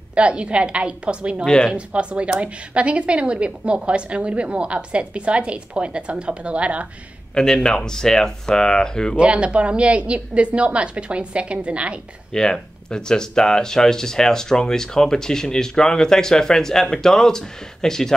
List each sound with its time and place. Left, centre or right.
0.1 s speech: right
1.4 s speech: centre
1.7 s speech: right
7.3 s speech: centre
9.1 s speech: right
12.3 s speech: centre